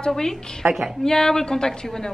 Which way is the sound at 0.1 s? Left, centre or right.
Centre.